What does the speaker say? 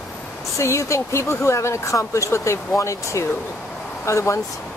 So you think people who haven't accomplished what they've wanted to are the ones